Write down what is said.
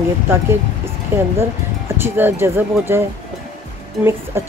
ताकि इसके अंदर अच्छी तरह जज़ब हो जाए, मिक्स।